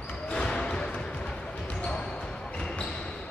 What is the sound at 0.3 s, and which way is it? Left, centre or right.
Basketball bounce, centre.